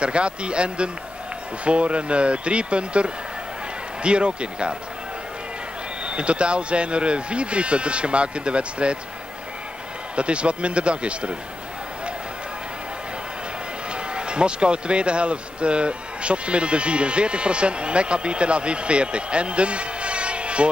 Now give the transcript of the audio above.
Daar gaat die Enden voor een driepunter die er ook in gaat. In totaal zijn er 4 driepunters gemaakt in de wedstrijd. Dat is wat minder dan gisteren. Moskou tweede helft, shotgemiddelde 44%, Maccabi Tel Aviv 40%. Enden voor